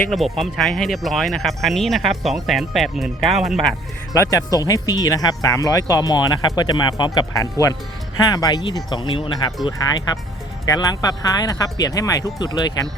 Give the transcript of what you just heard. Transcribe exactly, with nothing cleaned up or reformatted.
ช็คระบบพร้อมใช้ให้เรียบร้อยนะครับคันนี้นะครับ สองแสนแปดหมื่นเก้าพัน บาท เราจัดส่งให้ฟรีนะครับ สามร้อย กมนะครับ ก็จะมาพร้อมกับผานพวน ห้าใบยี่สิบสอง นิ้วนะครับ ดูท้ายครับ แขนหลังปรับท้ายนะครับ เปลี่ยนให้ใหม่ทุกจุดเลยแขน